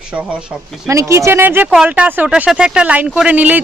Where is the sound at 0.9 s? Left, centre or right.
Right.